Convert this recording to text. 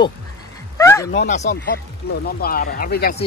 Non ason thot lo, non to arve jangsi.